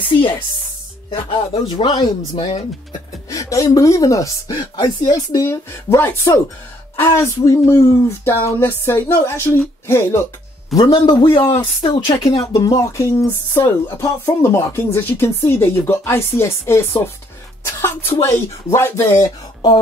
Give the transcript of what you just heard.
ICS. Those rhymes, man. They ain't believe in us. ICS, dear. Right, so as we move down, let's say, no, actually, here, look. Remember, we are still checking out the markings. So apart from the markings, as you can see there, you've got ICS Airsoft tucked away right there.